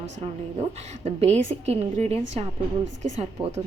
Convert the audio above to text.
అవసరం లేదు. The basic ingredients చేపల పులుసుకి సరిపోతుంది.